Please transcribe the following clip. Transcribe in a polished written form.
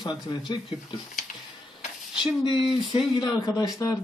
Santimetre küptür. Şimdi sevgili arkadaşlar,